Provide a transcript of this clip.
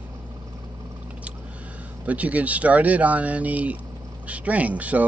But you can start it on any string. So